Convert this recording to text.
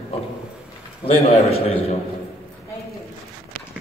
Okay. Lynn Irish, ladies and gentlemen. Thank you.